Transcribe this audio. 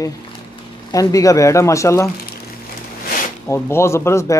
NB का bat है माशाल्लाह, और बहुत ज़बरदस्त बैट।